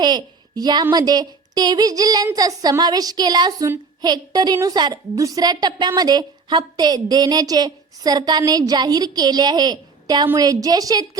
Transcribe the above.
यामध्ये 23 जिल्ह्यांचा समावेश केला असून हेक्टरीनुसार दुसऱ्या टप्प्यामध्ये हप्ते देण्याचे सरकारने जाहीर केले आहे. त्यामुळे जे शेतकरी